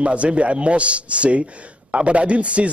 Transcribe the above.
Mazembe, I must say, but I didn't see